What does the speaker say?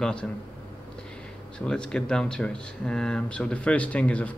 So let's get down to it. So the first thing is, of